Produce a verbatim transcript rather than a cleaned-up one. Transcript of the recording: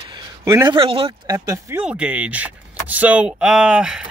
We never looked at the fuel gauge. So, uh,